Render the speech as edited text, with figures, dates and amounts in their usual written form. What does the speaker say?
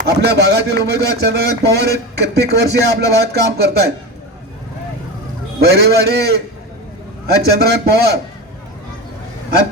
आपल्या भागातील उमेदवार चंद्रकांत पवार हे कित्येक वर्षे आपल्या भागात काम करतायत. बहिरेवाडी आणि चंद्रकांत पवार आणि.